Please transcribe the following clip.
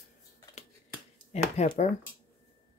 And pepper.